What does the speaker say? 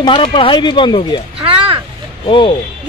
तुम्हारा पढ़ाई भी बंद हो गया? हाँ। ओ।